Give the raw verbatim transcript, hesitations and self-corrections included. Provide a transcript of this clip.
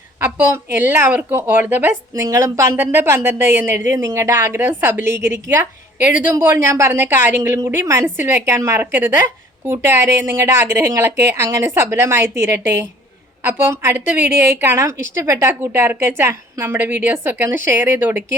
അപ്പം എല്ലാവർക്കും all the best. നിങ്ങളും പന്ത്രണ്ട് പന്ത്രണ്ട് എന്നെഴുതി നിങ്ങളുടെ ആഗ്രഹം സബലീകരിക്കുക. എഴുതുമ്പോൾ ഞാൻ പറഞ്ഞ കാര്യങ്ങളും കൂടി മനസ്സിൽ വെക്കാൻ മറക്കരുത്. കൂട്ടുകാരെ, നിങ്ങളുടെ ആഗ്രഹങ്ങളൊക്കെ അങ്ങനെ സഫലമായി തീരട്ടെ. അപ്പം അടുത്ത വീഡിയോയിൽ കാണാം. ഇഷ്ടപ്പെട്ട കൂട്ടുകാർക്ക് നമ്മുടെ വീഡിയോസൊക്കെ ഒന്ന് ഷെയർ ചെയ്ത് കൊടുക്കുക.